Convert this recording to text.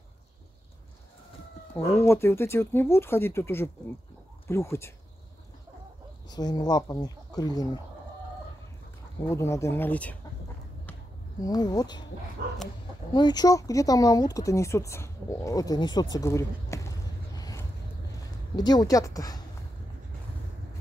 Вот, и вот эти вот не будут ходить тут уже плюхать своими лапами, крыльями. Воду надо им налить. Ну и вот. Ну и чё? Где там нам утка-то несется? Это несется, говорю. Где утята-то?